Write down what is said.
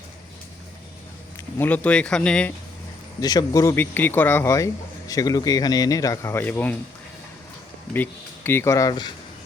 মূলত এখানে যেসব গরু বিক্রি করা হয় সেগুলোকে এখানে এনে রাখা হয় এবং বিক্রি করার।